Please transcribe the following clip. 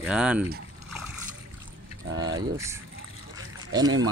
Yan. Ayos. Ayan yung